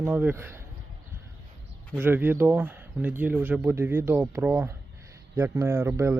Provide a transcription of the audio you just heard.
Нових вже відео. В неділю вже буде відео про як ми робили.